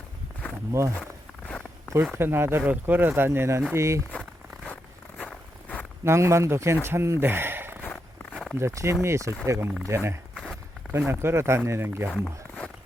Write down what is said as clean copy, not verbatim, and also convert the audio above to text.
뭐 불편하더라도 걸어 다니는 이 낭만도 괜찮은데 이제 짐이 있을 때가 문제네. 그냥 걸어 다니는 게 뭐.